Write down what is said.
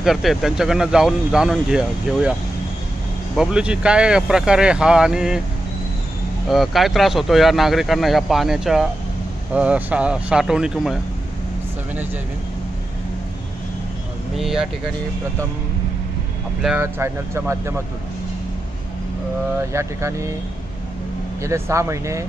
करते त्यांच्याकडनं जाऊन जाणून घेऊया. बबलूजी, काय प्रकार आहे हा आणि काय त्रास होतो या नागरिकांना या पाण्याच्या साठवणुकीमुळे? सविनय जय भीम. मी या ठिकाणी प्रथम आपल्या चॅनलच्या माध्यमातून या ठिकाणी गेले 6 महिने.